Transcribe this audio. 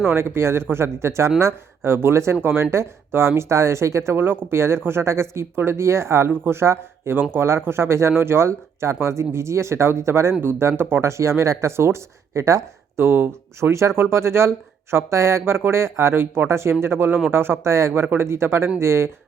অনেকে পেঁয়াজের খোসা দিতে চান না বলেছেন কমেন্টে, তো আমি সেই ক্ষেত্রে বলবো পেঁয়াজের খোসাটাকে স্কিপ করে দিয়ে আলুর খোসা এবং কলার খোসা ভেজানো জল 4-5 দিন ভিজিয়ে সেটাও দিতে পারেন। দুর্দান্ত পটাশিয়ামের একটা সোর্স এটা। তো সরিষার খোল পচা জল সপ্তাহে একবার করে, আর ওই পটাশিয়াম যেটা বললাম ওটাও সপ্তাহে একবার করে দিতে পারেন। যে